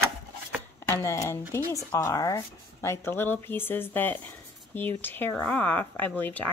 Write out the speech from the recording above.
And then these are like the little pieces that you tear off, I believe, to